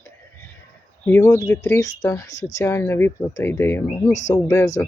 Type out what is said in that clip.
Його 2300 соціальна виплата йде йому. Ну, совбеза.